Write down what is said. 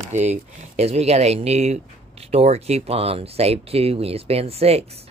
Do is we got a new store coupon, save 2 when you spend 6.